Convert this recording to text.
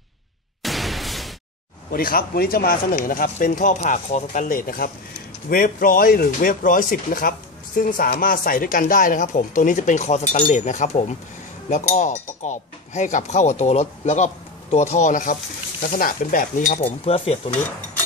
สวัสดีครับวันนี้จะมาเสนอนะครับเป็นท่อผ่าคอสแตนเลสนะครับเวฟ100หรือเวฟ110นะครับซึ่งสามารถใส่ด้วยกันได้นะครับผมตัวนี้จะเป็นคอสแตนเลสนะครับผมแล้วก็ประกอบให้กับเข้ากับตัวรถแล้วก็ตัวท่อนะครับลักษณะเป็นแบบนี้ครับผมเพื่อเสียบตัวนี้